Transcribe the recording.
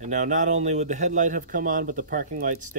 And now not only would the headlight have come on, but the parking light stayed.